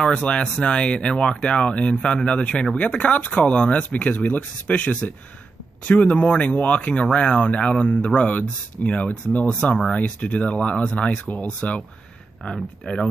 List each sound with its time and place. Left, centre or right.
0.0 s speech: left
12.9 s speech: left